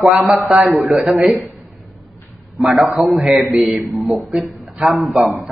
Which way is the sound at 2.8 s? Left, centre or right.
Centre.